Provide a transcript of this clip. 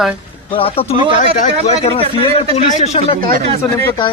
पण आता तुम्ही काय काय काय करणार? सिंहगड पोलीस स्टेशनला काय तुमचं नेमकं काय?